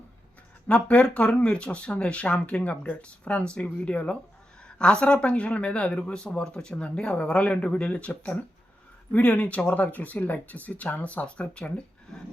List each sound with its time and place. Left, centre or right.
0.7 s speech: centre